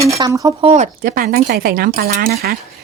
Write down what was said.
ตำข้าวโพดเจ๊ปานตั้งใจใส่น้ำปลาร้านะคะ